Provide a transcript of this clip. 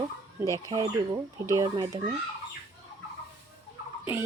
দেখাই দিব ভিডিওর মাধ্যমে।